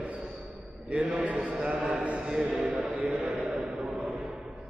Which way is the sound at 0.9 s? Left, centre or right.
Right.